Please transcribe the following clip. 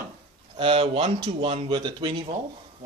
1 to 1 with a 20 vol.